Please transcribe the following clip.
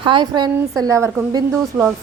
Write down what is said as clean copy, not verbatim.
Hi friends, എല്ലാവർക്കും ബിന്ദുസ് vlogs.